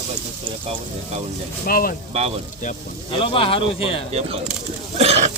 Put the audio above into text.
651, 51 જાય. 52. 52, 53. હાલો બા, સારું છે. 53.